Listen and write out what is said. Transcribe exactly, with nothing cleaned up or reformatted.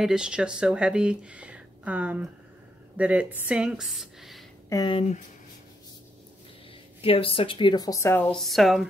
Is just so heavy um, that it sinks and gives such beautiful cells. So.